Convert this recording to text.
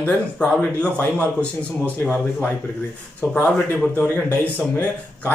தென் ப்ராபிலிட்டியில் 5 mark கொஸ்டின்ஸும் mostly வரதுக்கு வாய்ப்பு இருக்குது. ஸோ ப்ராபிலிட்டியை பொறுத்த வரைக்கும் டைசம்மு.